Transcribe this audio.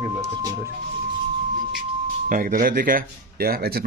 Bagus. Nah, kita lihat ya, lecet.